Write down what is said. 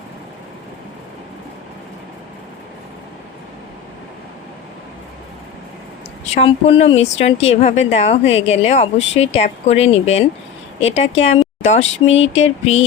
সম্পূর্ণ মিশ্রণটি এভাবে দেওয়া হয়ে গেলে অবশ্যই ট্যাপ করে নেবেন। এটাকে আমি 10 মিনিটের প্রি